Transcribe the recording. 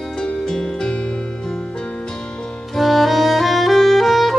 (no speech)